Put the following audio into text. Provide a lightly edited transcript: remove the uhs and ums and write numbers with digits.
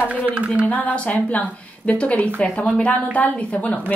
Tablero ni tiene nada, o sea, en plan, de esto que dices, estamos en verano, tal, dices, bueno, me